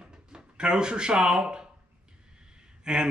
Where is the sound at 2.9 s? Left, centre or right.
Right.